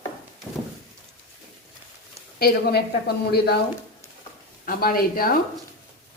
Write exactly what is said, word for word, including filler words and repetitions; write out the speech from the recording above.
এইরকম একটা কোণ মুড়িয়ে দাও, আবার এইটাও।